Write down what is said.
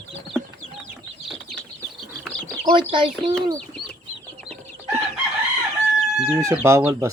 Koy, tayo yun. Hindi mo siya bawal.